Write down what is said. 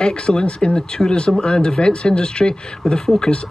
Excellence in the tourism and events industry with a focus